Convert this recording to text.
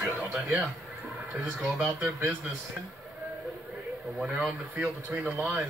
Don't they? Yeah. They just go about their business. But when they're on the field between the lines,